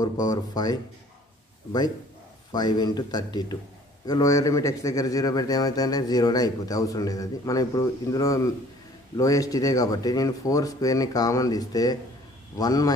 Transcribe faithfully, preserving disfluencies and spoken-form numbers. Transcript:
Four power five by five into thirty two. ఇక lower limit X దగ్గర zero పెడితే ఏమవుతుందంటే జీరోనే అయిపోతుంది, అవసరం లేదు అది. మనం ఇప్పుడు ఇందులో లోయెస్ట్ ఇదే కాబట్టి నేను ఫోర్ స్క్వేర్ని కామన్ తీస్తే వన్.